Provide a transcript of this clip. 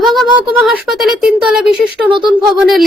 মাথাভাঙা মহকুমা হাসপাতালে তিনতলা বিশিষ্ট নতুন ভবনের।